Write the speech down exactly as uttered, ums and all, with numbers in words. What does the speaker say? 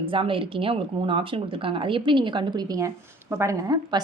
எக்ஸாமில் இருக்கீங்க, உங்களுக்கு மூணு ஆப்ஷன் கொடுத்துருக்காங்க. அது எப்படி நீங்கள் கண்டுபிடிப்பீங்க? இப்போ பாருங்கள். ஃபஸ்ட்.